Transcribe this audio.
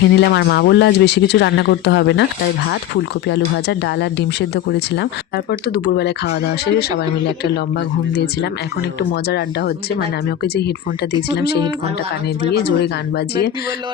নিলাম। আর মা বললো আজ বেশি কিছু রান্না করতে হবে না, তাই ভাত, ফুলকপি আলু ভাজা, ডাল আর ডিম সেদ্ধ করেছিলাম। তারপর তো দুপুরবেলায় খাওয়া দাওয়া সেরে সবাই মিলে একটা লম্বা ঘুম দিয়েছিলাম। এখন একটু মজার আড্ডা হচ্ছে, মানে আমি ওকে যে হেডফোনটা দিয়েছিলাম সেই হেডফোনটা কানে দিয়ে জোরে গান বাজিয়ে।